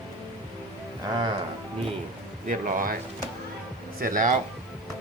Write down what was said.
นี่เรียบร้อย เสร็จแล้ว